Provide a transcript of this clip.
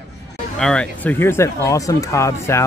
All right, so here's that awesome Cobb salad.